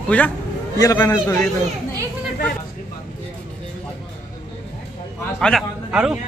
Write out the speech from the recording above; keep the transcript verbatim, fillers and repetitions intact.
पूजा ये लो पहनो इसको, ये तो आजा आरू।